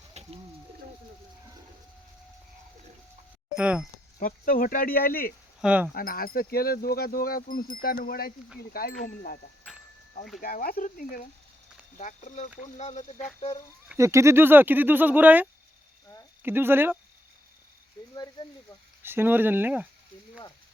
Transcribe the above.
हां. फक्त होटाडी आली. आणि असं केलं दोघा दोघा कोण सुद्धा आणि वडायचीच केली. काय गो म्हणलं आता, अहो म्हणते काय वासरूच नाही गेलं. डॉक्टरला फोन लावला तर डॉक्टर. हे किती दिवसाच गुरं आहे? किती दिवस झाले? शनिवारी जणली का? शनिवारी झाले नाही का? शनिवार.